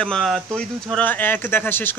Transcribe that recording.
তৈদুছড়া 1 দেখা শেষ।